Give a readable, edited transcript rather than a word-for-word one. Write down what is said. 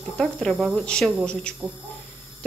Так треба ще ложечку.